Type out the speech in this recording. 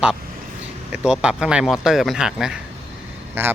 ปรับ ไอตัวปรับข้างในมอเตอร์มันหักนะครับ